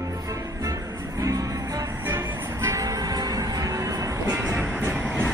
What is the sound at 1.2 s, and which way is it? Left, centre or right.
Music, right.